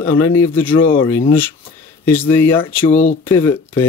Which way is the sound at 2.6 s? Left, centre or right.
Left.